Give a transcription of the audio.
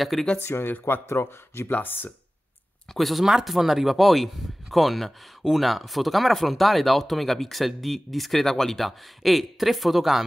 Aggregazione del 4G Plus. Questo smartphone arriva poi con una fotocamera frontale da 8 megapixel di discreta qualità e tre fotocamere.